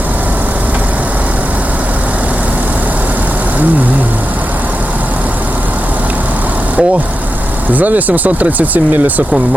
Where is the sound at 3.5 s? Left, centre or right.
Right.